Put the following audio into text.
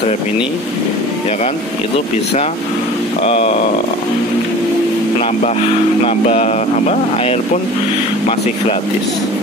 Drive ini ya kan, itu bisa nambah apa air pun masih gratis.